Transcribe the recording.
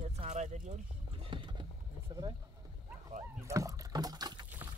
چند رای بیاری؟ مثل.